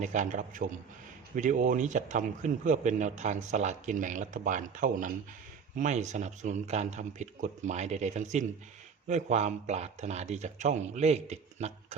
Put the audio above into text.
ในการรับชม วิดีโอนี้จัดทำขึ้นเพื่อเป็นแนวทางสลากกินแบ่งรัฐบาลเท่านั้น ไม่สนับสนุนการทำผิดกฎหมายใดๆทั้งสิ้น ด้วยความปรารถนาดีจากช่องเลขเด็ดนัก